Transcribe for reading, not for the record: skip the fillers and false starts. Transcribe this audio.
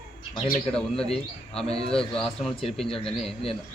మహిళ ఇక్కడ ఉన్నది, ఆమె ఏదో ఆశ్రమంలో చేర్పించండి అని నేను.